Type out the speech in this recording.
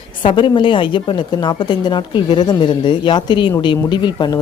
சபரிமலை ஐயப்பனுக்கு 45 நாட்கள் விரதம் இருந்து யாத்திரையினுடைய முடிவில் பண்ணுவது.